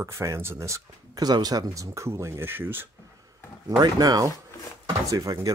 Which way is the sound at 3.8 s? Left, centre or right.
Right.